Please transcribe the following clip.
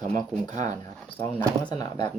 คำว่าคุ้มค่านะครับซองหนังลักษณะแบบ